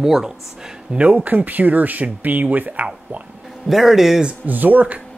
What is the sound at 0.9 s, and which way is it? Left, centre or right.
Speech, right.